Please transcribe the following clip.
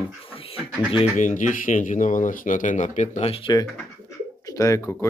9, 10, nowa na 15, 4 kokosy.